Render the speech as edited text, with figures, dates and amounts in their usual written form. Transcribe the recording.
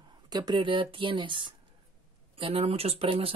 ¿Qué prioridad tienes? ¿Ganar muchos premios?